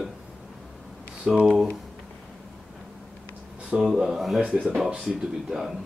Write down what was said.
So unless there's a biopsy to be done.